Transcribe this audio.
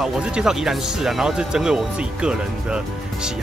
我是介绍宜兰市啊，然后这针对我自己个人的喜。